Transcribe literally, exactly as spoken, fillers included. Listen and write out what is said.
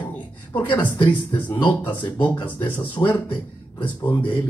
¿Por qué las tristes notas evocas de esa suerte? Responde él.